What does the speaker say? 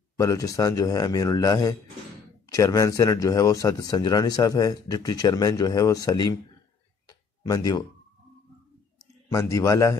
बलूचिस्तान जो है अमीनुल्लाह है। चेयरमैन सेनेट जो है वो सादिक संजरानी साहब है। डिप्टी चेयरमैन जो है वो सलीम मंदीवाला।